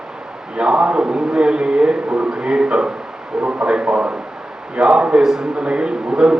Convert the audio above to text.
யார் உண்மையிலேயே ஒரு கிரியேட்டர், ஒரு படைப்பாளர், யாருடைய சிந்தனையில் முதன்